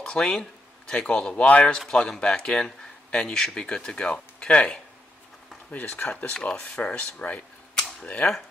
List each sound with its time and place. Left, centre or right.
0.0 s speech: centre
1.9 s speech: centre
5.9 s speech: centre